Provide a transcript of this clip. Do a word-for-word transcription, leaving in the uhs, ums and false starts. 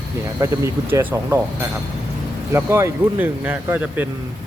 เนี่ยก็จะมีกุญแจ สอง ดอกนะครับ แล้วก็อีกรุ่นหนึ่งนะก็จะเป็น